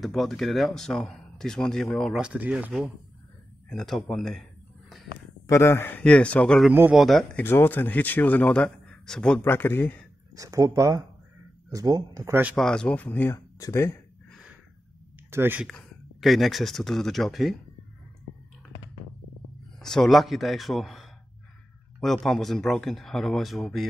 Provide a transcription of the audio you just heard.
The bolt to get it out. So these ones here were all rusted here as well, and the top one there. But yeah, so I've got to remove all that exhaust and heat shields and all that, support bracket here, support bar as well, the crash bar as well from here to there, to actually gain access to do the job here. So lucky the actual oil pump wasn't broken, otherwise we'll be